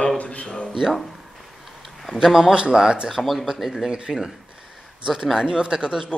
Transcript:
יא. געב א משל, איך האב אמאל געבעטן א איד לייגן תפילין, זאגט ער מיר אני אוהב את הקדוש ברוך.